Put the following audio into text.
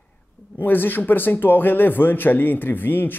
Não existe um percentual relevante ali entre 20%